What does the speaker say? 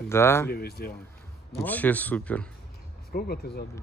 Да. Сливы сделан. Вообще супер. Сколько ты задумал?